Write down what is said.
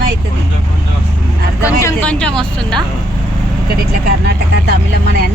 అవుతుంది. కొంచెం కొంచెం వస్తుందా? ఇక్కడ ఇట్లా కర్ణాటక, తమిళం మన.